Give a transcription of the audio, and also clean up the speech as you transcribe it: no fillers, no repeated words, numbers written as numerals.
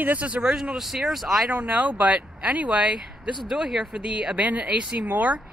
This is original to Sears, I don't know, but anyway, this will do it here for the abandoned AC Moore.